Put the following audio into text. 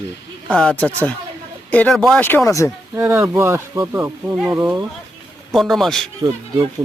আচ্ছা আচ্ছা, এটার বয়স কেমন আছে? এটার বয়স কত? 15। 15 মাস। 14।